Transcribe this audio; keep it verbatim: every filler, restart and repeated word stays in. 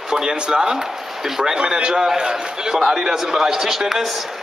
Von Jens Lang, dem Brandmanager von Adidas im Bereich Tischtennis.